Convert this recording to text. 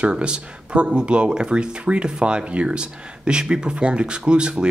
Service per Hublot every 3 to 5 years. This should be performed exclusively.